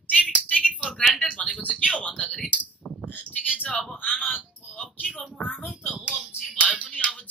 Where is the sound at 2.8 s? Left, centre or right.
Left.